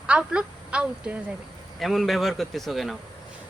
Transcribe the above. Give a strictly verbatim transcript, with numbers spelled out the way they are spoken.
Outlook out হয়ে যাবে। এমন ব্যবহার করতেছো কেন?